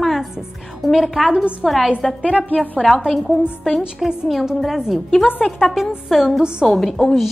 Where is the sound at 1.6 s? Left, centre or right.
Centre.